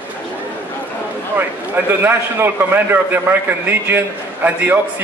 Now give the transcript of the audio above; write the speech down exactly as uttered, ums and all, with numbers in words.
Sorry, and the National Commander of the American Legion and the Auxiliary.